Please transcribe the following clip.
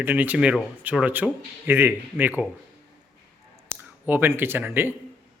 ఇటు నుంచి మీరు చూడొచ్చు. ఇది మీకు ఓపెన్ కిచెన్ అండి.